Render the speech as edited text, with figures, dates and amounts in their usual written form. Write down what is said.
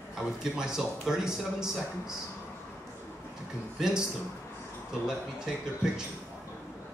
I would give myself 37 seconds to convince them to let me take their picture.